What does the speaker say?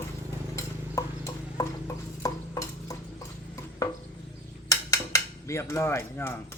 เรียบร้อยพี่น้อง